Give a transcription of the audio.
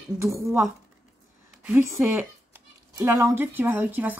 Droit. Vu que c'est la languette qui va se